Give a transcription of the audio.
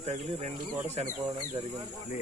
తగిలి రెండు కూడా చనిపోవడం జరిగింది.